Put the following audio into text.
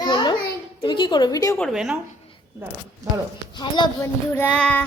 বলো, তুমি কি করো? ভিডিও করবে? নাও, ধরো ধরো। হ্যালো বন্ধুরা।